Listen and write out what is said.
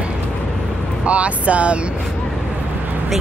Awesome.